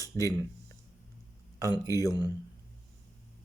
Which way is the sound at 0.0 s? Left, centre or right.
Centre.